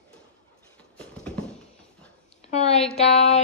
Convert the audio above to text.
All right, guys.